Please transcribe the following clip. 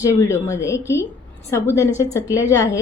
व्हिडिओमध्ये की साबुदाण्याच्या चकल्या ज्या आहेत.